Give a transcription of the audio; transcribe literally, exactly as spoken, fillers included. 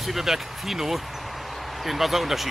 Zwiebelberg Fino den Wasserunterschied.